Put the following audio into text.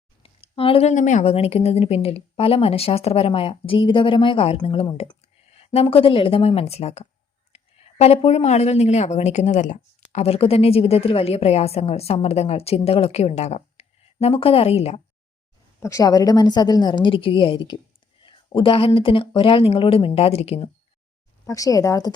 ആളുകൾ നമ്മെ അവഗണിക്കുന്നതിന് പിന്നിൽ പല മനഃശാസ്ത്രപരമായ, ജീവിതപരമായ കാരണങ്ങളുമുണ്ട്. നമുക്കത് ലളിതമായി മനസ്സിലാക്കാം. പലപ്പോഴും ആളുകൾ നിങ്ങളെ അവഗണിക്കുന്നതല്ല, അവർക്ക് തന്നെ ജീവിതത്തിൽ വലിയ പ്രയാസങ്ങൾ, സമ്മർദ്ദങ്ങൾ, ചിന്തകളൊക്കെ ഉണ്ടാകാം. നമുക്കതറിയില്ല. പക്ഷെ അവരുടെ മനസ്സതിൽ നിറഞ്ഞിരിക്കുകയായിരിക്കും. ഉദാഹരണത്തിന്, ഒരാൾ നിങ്ങളോട് മിണ്ടാതിരിക്കുന്നു. പക്ഷേ യഥാർത്ഥത്തിൽ